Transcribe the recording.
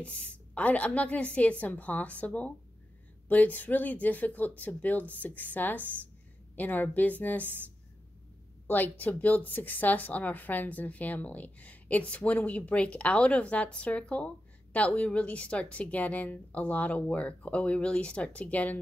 I'm not going to say it's impossible, but it's really difficult to build success in our business, like to build success on our friends and family. It's when we break out of that circle that we really start to get in a lot of work, or we really start to get in.